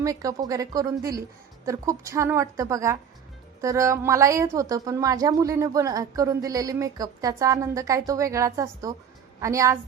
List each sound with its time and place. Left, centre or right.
0.0 s a woman's voice: centre